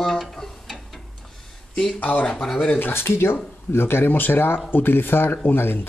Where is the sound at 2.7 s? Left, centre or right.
Left.